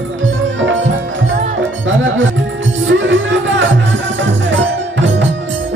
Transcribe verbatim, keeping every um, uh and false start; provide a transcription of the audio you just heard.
बाबा के।